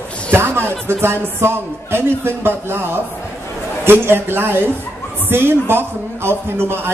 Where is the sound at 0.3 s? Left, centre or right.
Right.